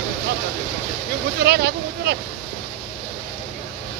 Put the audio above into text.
यो घुचो राख, आगो घुचो राख।